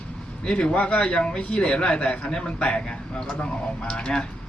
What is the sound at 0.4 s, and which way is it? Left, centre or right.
A man's voice, centre.